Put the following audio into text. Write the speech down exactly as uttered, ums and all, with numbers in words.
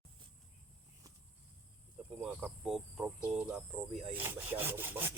Ito po mga kaprobi ay masyadong.